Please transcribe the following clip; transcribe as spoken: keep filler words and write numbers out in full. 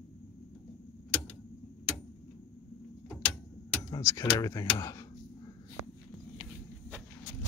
Let's cut everything off.